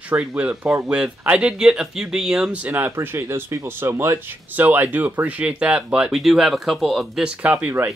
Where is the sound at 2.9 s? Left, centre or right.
Right; by 6.1 s centre.